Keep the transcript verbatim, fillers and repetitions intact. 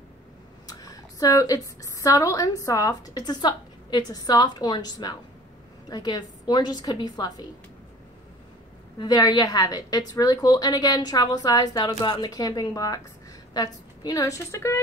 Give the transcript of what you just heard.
So it's subtle and soft. It's a so it's a soft orange smell. Like if oranges could be fluffy. There you have it. It's really cool. And again, travel size, that'll go out in the camping box. That's, you know, it's just a good